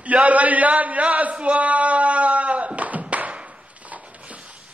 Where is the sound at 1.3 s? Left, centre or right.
Right.